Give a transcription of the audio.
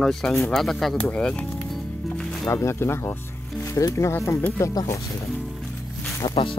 Nós saímos lá da casa do Regis pra vir aqui na roça. Creio que nós já estamos bem perto da roça, já. Já passamos.